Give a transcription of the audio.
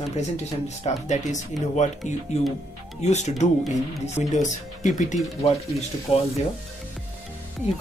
Presentation stuff, that is, you know, what you used to do in this Windows PPT, what we used to call there. You